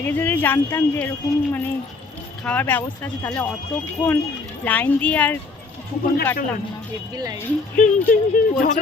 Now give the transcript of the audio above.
আগে যদি জানতাম যে এরকম মানে খাওয়ার ব্যবস্থা আছে, তাহলে অতক্ষণ লাইন দিয়ে আর কুপন কাটলাম না। লাইন।